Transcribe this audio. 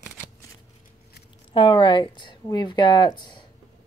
All right, we've got